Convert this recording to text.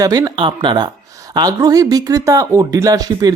যাবেন আপনারা। আগ্রহী বিক্রেতা ও ডিলারশিপের।